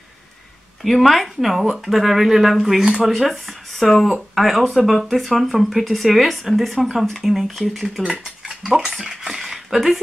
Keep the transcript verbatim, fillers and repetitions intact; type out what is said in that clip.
You might know that I really love green polishes, so I also bought this one from Pretty Serious, and this one comes in a cute little box. But this